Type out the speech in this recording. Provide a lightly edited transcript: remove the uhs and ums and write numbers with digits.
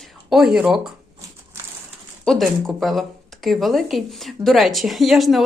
Огірок. Один купила. Такий великий. До речі, я ж не